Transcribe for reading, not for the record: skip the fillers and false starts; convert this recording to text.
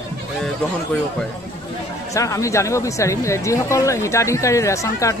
গ্ৰহণ কৰিব পাৰে। ছাৰ, আমি জানিব বিচাৰিম, যিসকল হিতাধিকাৰীৰ ৰেচন কাৰ্ড।